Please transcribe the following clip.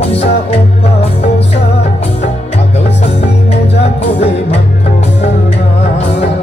Mongsa ong·patosa, a·gilsakni mojakode man·tokana.